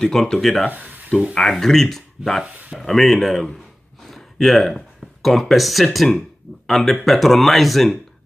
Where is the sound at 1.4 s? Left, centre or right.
Centre.